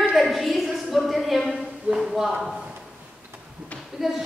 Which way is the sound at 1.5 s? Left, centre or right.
Centre.